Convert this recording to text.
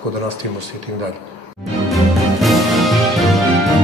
Da nastavimo sa tim dalje.